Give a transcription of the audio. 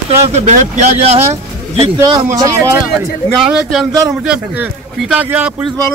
तरह से बिहेव किया गया है, जिस तरह हमारा न्यायालय के अंदर मुझे पीटा गया पुलिस वालों।